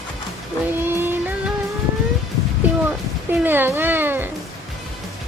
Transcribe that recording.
อุ้ยน่ารักสีม่วงสีเหลืองอ่ะ